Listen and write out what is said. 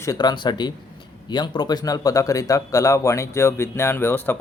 क्षेत्रांसाठी young professional पदाकरिता कला, वाणिज्य, विज्ञान, व्यवस्थापन.